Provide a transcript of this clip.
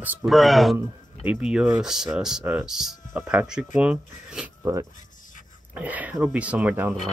A Squiggy one, maybe a Patrick one, but it'll be somewhere down the line.